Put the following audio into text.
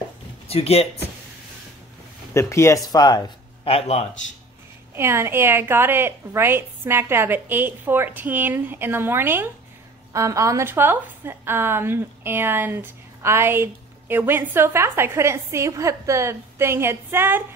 To get the PS5 at launch. And I got it right smack dab at 8:14 in the morning on the 12th. And it went so fast I couldn't see what the thing had said.